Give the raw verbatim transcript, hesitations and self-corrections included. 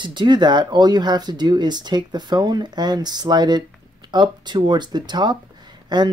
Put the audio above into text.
To do that, all you have to do is take the phone and slide it up towards the top, and